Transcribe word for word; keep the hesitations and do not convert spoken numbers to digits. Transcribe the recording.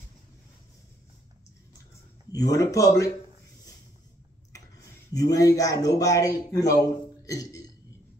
You in the public. You ain't got nobody, you know,